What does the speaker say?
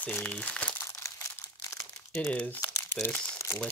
It is this